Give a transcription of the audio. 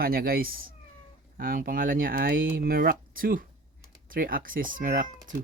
Niya guys. Ang pangalan niya ay Merak 2. 3 axis Merak 2.